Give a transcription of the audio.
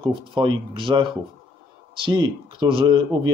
Twoich grzechów. Ci, którzy uwierzyli,